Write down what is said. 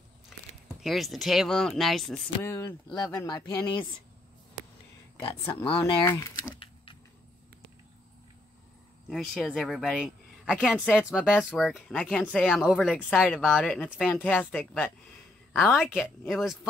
Here's the table, nice and smooth. Loving my pennies. Got something on there. There she is, everybody. I can't say it's my best work, and I can't say I'm overly excited about it, and it's fantastic, but I like it. It was fun.